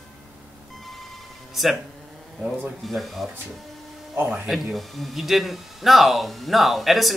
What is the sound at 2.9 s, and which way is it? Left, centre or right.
Speech, centre.